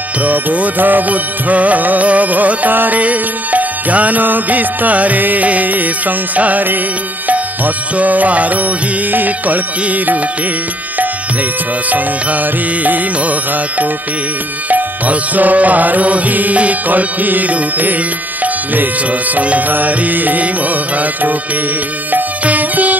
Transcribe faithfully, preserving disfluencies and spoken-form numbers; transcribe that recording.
ପ୍ରବୋଧ ବୁଦ୍ଧ ଅବତାରେ ଜ୍ଞାନ ବିସ୍ତାରେ ସଂସାରେ, ଅଶ୍ୱ ଆରୋହୀ କଳ୍କି ରୂପେ ମ୍ଲେଚ୍ଛ ସଂହାରୀ ମହାକୋପେ। ଅଶ୍ୱ ଆରୋହୀ କଳ୍କି ରୂପେ ମ୍ଲେଚ୍ଛ ସଂହାରୀ ମହାକୋପେ।